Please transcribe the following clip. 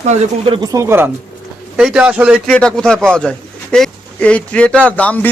আপনারা যে কবুতরের গোসল করান, এইটা আসলে এই ট্রেটা কোথায় পাওয়া যায়? এই ট্রেটার দাম।